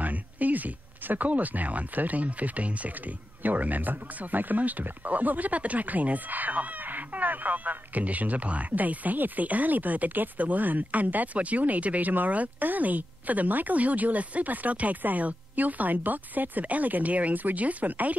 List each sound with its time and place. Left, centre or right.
0.0 s speech: right